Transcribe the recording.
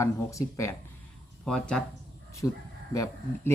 1068 พอจัดชุดแบบ